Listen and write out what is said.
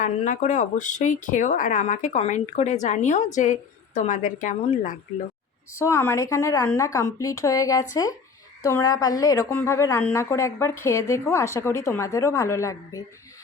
রান্না করে অবশ্যই খেও আর আমাকে কমেন্ট করে জানিও যে তোমাদের কেমন লাগলো। সো আমার এখানে রান্না কমপ্লিট হয়ে গেছে। তোমরা পারলে এরকমভাবে রান্না করে একবার খেয়ে দেখো, আশা করি তোমাদেরও ভালো লাগবে।